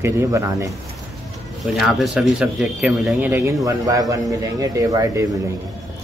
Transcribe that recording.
के लिए बनाने। तो यहाँ पे सभी सब्जेक्ट के मिलेंगे, लेकिन one by one मिलेंगे, day by day मिलेंगे।